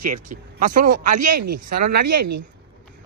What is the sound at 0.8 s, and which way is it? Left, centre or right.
Speech, right.